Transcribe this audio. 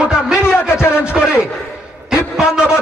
গোটা মিডিয়াকে চ্যালেঞ্জ করি, 53।